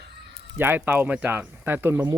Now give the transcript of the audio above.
ย้ายเตามาจากใต้ต้นมะม่วง